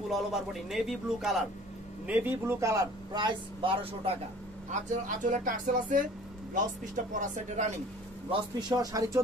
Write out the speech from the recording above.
Full all over body, navy blue colour, navy blue colour, price 1200 টাকা। আঁচলের tassel আছে, blouse পিসটা পরা সাইডে running, blouse piece সহ শাড়ি।